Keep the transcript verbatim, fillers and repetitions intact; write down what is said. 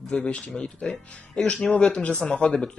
wy byście mieli tutaj. Ja już nie mówię o tym, że samochody, bo